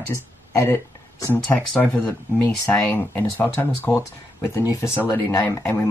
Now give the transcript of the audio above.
Just edit some text over the me saying Innisfail Tennis Courts with the new facility name, and we